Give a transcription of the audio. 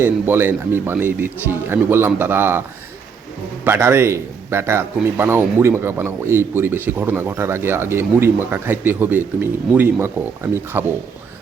বলেন, আমি বানিয়ে দিচ্ছি। আমি বললাম, দাদা ব্যাটারে ব্যাটা, তুমি বানাও, মুড়ি মাখা বানাও। এই পরিবেশে ঘটনা ঘটার আগে আগে মুড়ি মাখা খাইতে হবে, তুমি মুড়ি মাখো, আমি খাবো।